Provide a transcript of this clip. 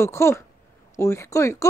Ko. Uiku.